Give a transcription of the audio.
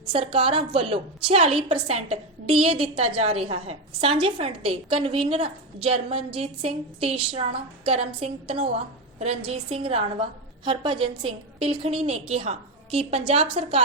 سرکاراں ولوں 46% ڈی اے دتا جا رہیا ہے۔ سانجھے فرنٹ دے کنوینر جرمن جیت سنگھ، ستیش رانا، کرم سنگھ دھنوآ، رنجیت سنگھ رانوا، ہربھجن سنگھ پلکھنی نے کہیا کہ پنجاب سرکار۔